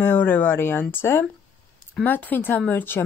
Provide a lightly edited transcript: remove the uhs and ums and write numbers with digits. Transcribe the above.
მეორე ვარიანტზე. მათ ვინც ამოირჩია.